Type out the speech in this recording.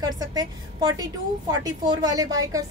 कर सकते हैं, 42, 44 वाले बाय कर।